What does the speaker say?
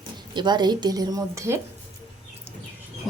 এবার এই তেলের মধ্যে।